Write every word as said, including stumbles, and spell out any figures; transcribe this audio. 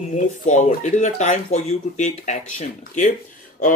Move forward. It is a time for you to take action. Okay. Uh,